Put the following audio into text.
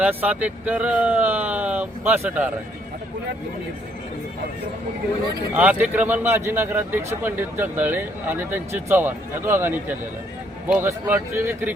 7 acre 62 R आहे. अतिक्रमण माजी नगराध्यक्ष पंडित जगदाळे आणि त्यांचे चव्हाण या दोघांनी केलेलं आहे. बोगस प्लॉटची विक्री.